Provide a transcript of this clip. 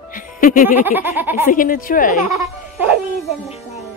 Is he in a tree? Maybe he's in the plane.